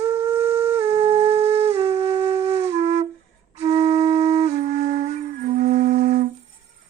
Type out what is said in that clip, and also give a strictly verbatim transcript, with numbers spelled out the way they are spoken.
(no speech)